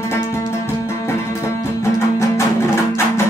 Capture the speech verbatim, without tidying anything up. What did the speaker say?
(no speech)